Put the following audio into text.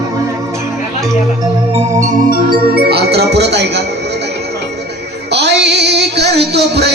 अंतरा पुरत आहे का? आई करतो.